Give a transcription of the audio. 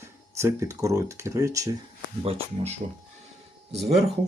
Це під короткі речі. Бачимо, що зверху.